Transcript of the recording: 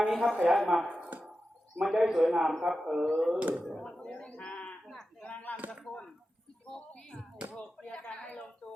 นี้ครับขยายออกมา มันจะได้สวยงามครับ เออ นางรำสักคน6เคลียร์กันให้ลงตัว